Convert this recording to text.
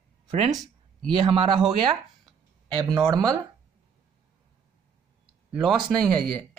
Friends ये हमारा हो गया एबनॉर्मल लॉस नहीं है ये।